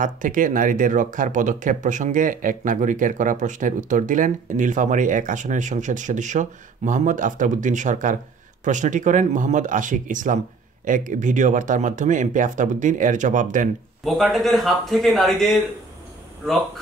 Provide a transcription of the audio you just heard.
হাত থেকে নারীদের রক্ষার পদক্ষেপ প্রসঙ্গে এক নাগরিকের করা প্রশ্নের উত্তর দিলেন নীলফামারী ১ আসনের সংসদ সদস্য মোহাম্মদ আফতাবউদ্দিন সরকার। প্রশ্নটি করেন মোহাম্মদ আশিক ইসলাম। এক ভিডিও বার্তার মাধ্যমে এমপি আফতাবউদ্দিন এর জবাব দেন। বোকাটেদের হাত থেকে নারীদের রক্ষা।